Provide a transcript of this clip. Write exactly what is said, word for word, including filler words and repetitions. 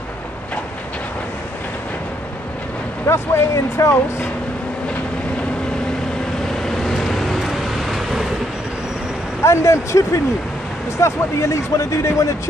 That's what it entails. And them chipping you. Because that's what the elites want to do. They want to chip.